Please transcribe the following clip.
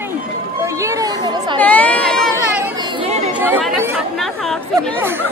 तो ये रहे मेरे सारे, ये देखो हमारा सपना था आपसे मिलना।